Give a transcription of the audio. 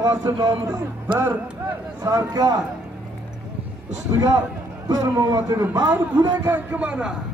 Og'asi nomidan bir sarka ustiga bir mo'matini man bu ekanki mana.